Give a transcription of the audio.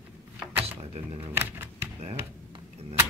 Slide that in there like that, and then